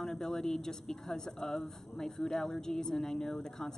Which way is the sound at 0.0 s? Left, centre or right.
Centre.